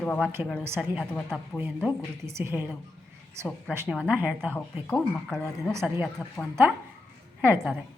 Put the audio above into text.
ವಾಕ್ಯಗಳು ಸರಿ ಅಥವಾ ತಪ್ಪು ಎಂದು ಗುರುತಿಸಿ ಹೇಳು. ಸೊ ಪ್ರಶ್ನೆಯನ್ನು ಹೇಳ್ತಾ ಹೋಗಬೇಕು. ಮಕ್ಕಳು ಅದನ್ನು ಸರಿ ಅಥವಾ ತಪ್ಪು ಅಂತ ಹೇಳ್ತಾರೆ.